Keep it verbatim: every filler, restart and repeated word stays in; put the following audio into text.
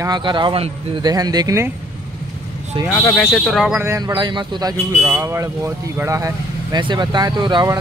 यहाँ का रावण दहन देखने। तो यहाँ का वैसे तो रावण दहन बड़ा ही मस्त होता है क्योंकि रावण बहुत ही बड़ा है। वैसे बताएं तो रावण।